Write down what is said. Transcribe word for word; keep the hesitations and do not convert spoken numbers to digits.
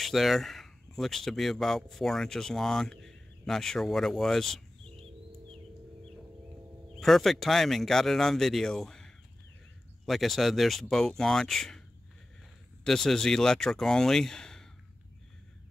There looks to be about four inches long. Not sure what it was. Perfect timing, got it on video. Like I said, there's the boat launch. This is electric only.